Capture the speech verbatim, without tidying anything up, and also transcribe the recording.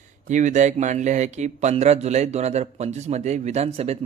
हे विधेयक मांडले आहे की पंधरा जुलै दोन हजार पंचवीसमध्ये विधानसभेत.